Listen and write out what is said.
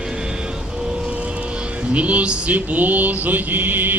Милості Божої.